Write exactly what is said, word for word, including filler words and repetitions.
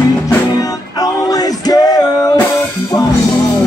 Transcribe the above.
You can't always get what you want.